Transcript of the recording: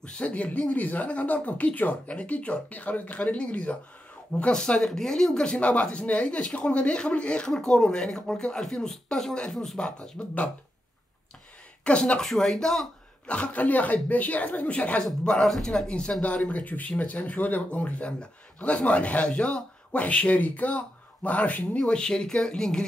أستاذ ديال الإنجليزي، أنا كنهضر لكم teacher، يعني teacher كيقري الإنجليزي، وكان الصديق ديالي وجالسين مع بعض هيدا. اش كيقول لك؟ قبل كورونا، يعني كنقول لك 2016 ولا 2017 بالضبط. كنتناقشوا هيدا، الآخر قال لي أخي باشير علاش ما تعملوش شي حاجة تدبر راسك، انت الإنسان داري ما كتشوف شي مثلا شو هذا الأمور كيف عامله، تقدر تسمع واحد الحاجة، واحد الشركة ما عرفش شني، واحد الشركة الإنجليزية.